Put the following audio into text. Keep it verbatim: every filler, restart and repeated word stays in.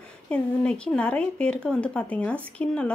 இன்றைக்கி நிறைய பேருக்கு வந்து பார்த்திங்கன்னா ஸ்கின் எல்லாம்.